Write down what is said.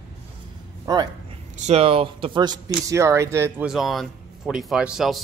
All right, so the first PCR I did was on 45 Celsius.